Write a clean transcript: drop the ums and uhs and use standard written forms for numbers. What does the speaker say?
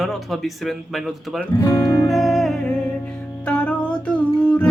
অথবা B7 minor ধরতে পারেন। দূরে তারও দূরে।